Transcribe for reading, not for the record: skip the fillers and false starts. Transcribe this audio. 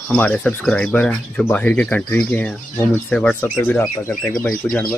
हमारे सब्सक्राइबर हैं जो बाहर के कंट्री के हैं, वो मुझसे व्हाट्सएप पे भी रब्ता करते हैं कि भाई कोई जानवर।